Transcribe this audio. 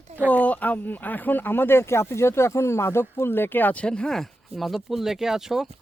তো এখন আমাদেরকে, আপনি যেহেতু এখন মাধবপুর লেকে আছেন, হ্যাঁ মাধবপুর লেকে আছো।